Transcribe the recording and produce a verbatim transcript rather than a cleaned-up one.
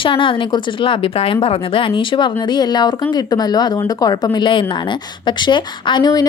ആണ് അതിനെക്കുറിച്ചിട്ടുള്ള അഭിപ്രായം പറഞ്ഞത്. അനീഷ് പറഞ്ഞത് എല്ലാവർക്കും കിട്ടുമല്ലോ, അതുകൊണ്ട് കുഴപ്പമില്ല എന്നാണ്. പക്ഷേ അനുവിന്.